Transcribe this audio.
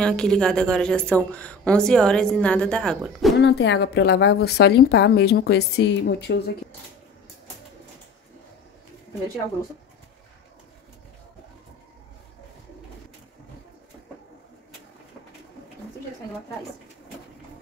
Aqui ligada agora já são 11 horas e nada da água. Como não tem água pra eu lavar, eu vou só limpar mesmo com esse multiuso aqui. Primeiro tirar o grosso. Sujeira saindo lá atrás.